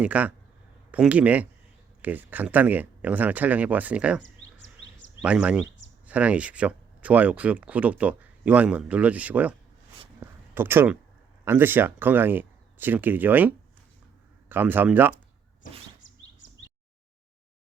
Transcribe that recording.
니까 본 김에 이렇게 간단하게 영상을 촬영해 보았으니까요. 많이 많이 사랑해 주십시오. 좋아요, 구독도 이왕이면 눌러주시고요. 독초는 안 드셔야 건강이 지름길이죠. 감사합니다.